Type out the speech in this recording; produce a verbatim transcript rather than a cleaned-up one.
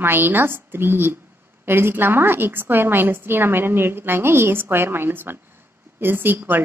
Minus three எழுதிக்கலாமா? X square minus three நம்ம என்னென்னு எழுதிக்கலாங்க? A square minus one is equal.